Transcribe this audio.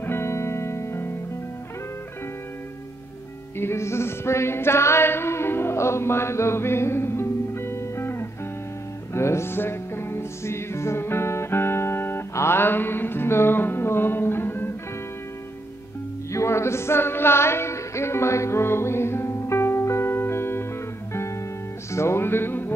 It is the springtime of my loving, the second season I'm to know. You are the sunlight in my growing, so little.